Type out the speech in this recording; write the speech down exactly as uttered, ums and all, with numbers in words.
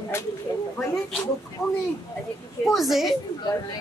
Vous voyez? Donc on est posé.